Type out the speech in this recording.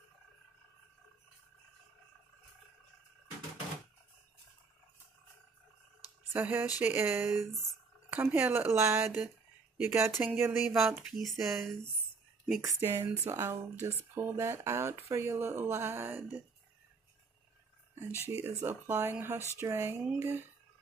So here she is. Come here, little lad. You're getting your leave out pieces mixed in, so I'll just pull that out for your little lad. And she is applying her string.